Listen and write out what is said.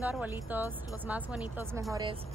Arbolitos, los más bonitos, mejores.